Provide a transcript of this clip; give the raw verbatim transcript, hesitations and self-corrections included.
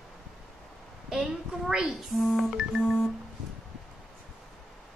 In Greece.